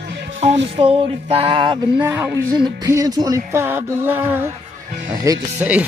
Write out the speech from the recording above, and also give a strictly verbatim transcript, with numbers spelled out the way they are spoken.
On his forty-five, and now he's in the pen twenty-five to life. I hate to say it.